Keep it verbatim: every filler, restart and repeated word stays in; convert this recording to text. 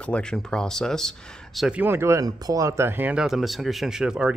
Collection process. So if you want to go ahead and pull out that handout that Miss Henderson should have already